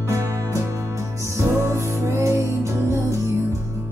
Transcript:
So afraid to love you.